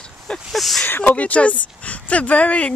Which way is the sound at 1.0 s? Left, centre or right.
Left.